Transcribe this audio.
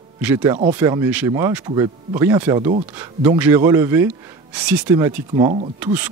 J'étais enfermé chez moi, je ne pouvais rien faire d'autre. Donc j'ai relevé systématiquement tout ce